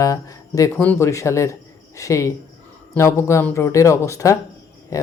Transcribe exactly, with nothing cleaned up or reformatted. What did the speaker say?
দেখুন বরিশালের সেই নবগ্রাম রোডের অবস্থা।